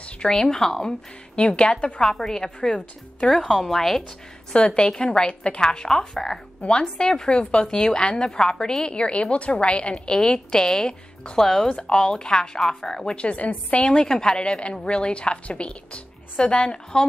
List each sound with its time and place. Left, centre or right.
0.3 s a woman's voice: centre
1.6 s a woman's voice: left
2.0 s a woman's voice: centre
4.5 s a woman's voice: left
11.4 s a woman's voice: centre
11.7 s a woman's voice: centre
12.5 s a woman's voice: centre
12.9 s a woman's voice: left
13.7 s a woman's voice: left